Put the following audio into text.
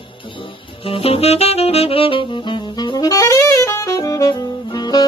(no speech)